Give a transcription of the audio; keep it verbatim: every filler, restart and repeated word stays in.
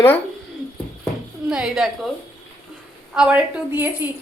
না? না, এই দেখো আবার একটু দিয়েছি।